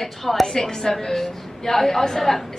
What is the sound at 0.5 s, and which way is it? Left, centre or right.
A woman's voice, centre.